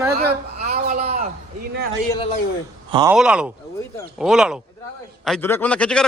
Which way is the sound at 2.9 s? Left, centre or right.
Centre.